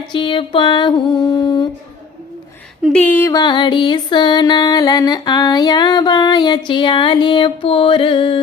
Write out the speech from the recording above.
पाहू. दिवाळी सणाला न आया बायाचे आले पोर.